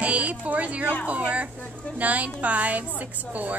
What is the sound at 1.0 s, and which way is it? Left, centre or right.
A woman's voice, right.